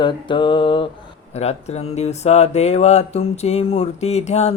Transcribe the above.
दत्त. रात्रंदिवसा देवा तुमची मूर्ती ध्यान.